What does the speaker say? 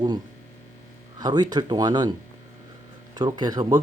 하루 이틀 동안은 저렇게 해서.